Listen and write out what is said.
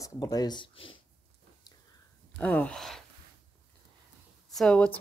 Couple days. Oh. So what's